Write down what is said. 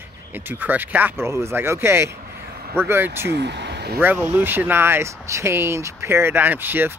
into Crush Capital, who was like, okay, we're going to revolutionize, change, paradigm shift.